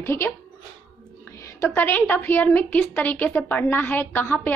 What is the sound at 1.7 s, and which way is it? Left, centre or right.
A woman's voice, left.